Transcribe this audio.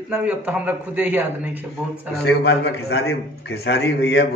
जितना भी अब तो हमरा खुदे याद नहीं है, बहुत सारा। उसके बाद में खेसारी भैया।